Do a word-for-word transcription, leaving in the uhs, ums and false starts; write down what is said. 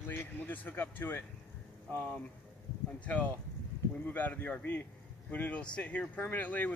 And we'll just hook up to it um, until we move out of the R V. But it'll sit here permanently with